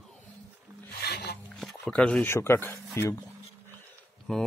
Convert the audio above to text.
Покажи еще, как ее. Ну.